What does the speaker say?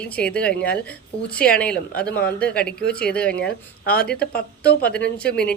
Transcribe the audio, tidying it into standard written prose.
ചെയ്ത് കഴിഞ്ഞാൽ, പൂച്ചയാണേലും അത് മാന്ത് കടിക്കുകയോ ചെയ്ത് കഴിഞ്ഞാൽ ആദ്യത്തെ 10-15 മിനിറ്റ്.